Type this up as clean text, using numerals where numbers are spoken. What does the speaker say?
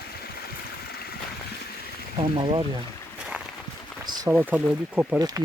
Ama var ya, salatalığı bir koparıp.